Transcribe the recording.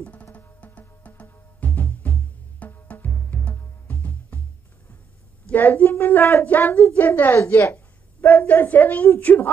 Geldin mi la canlı cenaze? Ben de senin için.